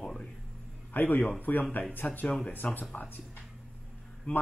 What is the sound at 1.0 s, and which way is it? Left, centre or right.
A man's voice, left.